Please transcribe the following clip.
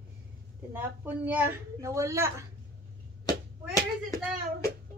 Tinapon niya. Nawala. Where is it now?